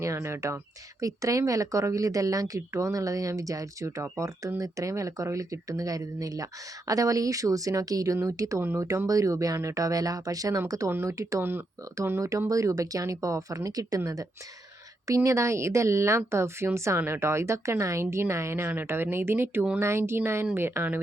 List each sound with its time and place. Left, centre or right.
0.0 s speech: right
1.0 s speech: right
12.5 s speech: right